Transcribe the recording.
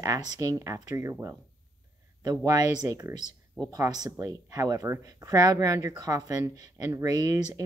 Asking after your will. The wiseacres will possibly, however, crowd round your coffin and raise a